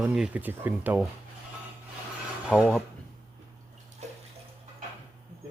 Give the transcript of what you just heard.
นี่ก็จะขึ้นเตา เผาครับ